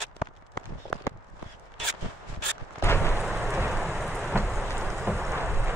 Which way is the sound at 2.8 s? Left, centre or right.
Left.